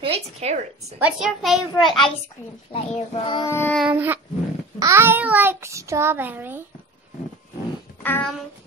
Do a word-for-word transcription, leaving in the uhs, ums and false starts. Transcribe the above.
Who eats carrots? What's your favorite ice cream flavor? Um, I like strawberry. Um,